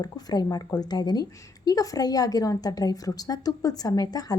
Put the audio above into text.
Fry ಮಾಡ್ಕೊಳ್ತಾ ಇದ್ದೀನಿ. ಈಗ ಫ್ರೈ ಆಗಿರೋವಂಥ ಡ್ರೈ ಫ್ರೂಟ್ಸ್ನ ತುಪ್ಪದ ಸಮೇತ.